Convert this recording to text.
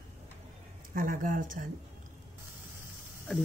అలా కాల్చాలి. అది.